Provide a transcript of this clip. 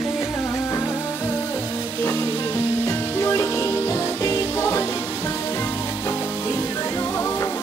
मुड़ के ना देखो। दिलबरो।